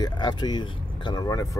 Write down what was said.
After you kind of run it for